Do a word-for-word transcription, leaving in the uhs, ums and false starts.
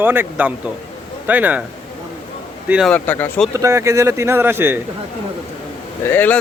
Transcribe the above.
অনেক দাম তো, তাই না? তিন হাজার টাকা, সত্তর টাকা কেজি হলে তিন হাজার আসে। হ্যাঁ, তিন হাজার টাকা। এগুলা।